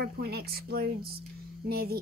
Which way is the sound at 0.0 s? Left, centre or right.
Right.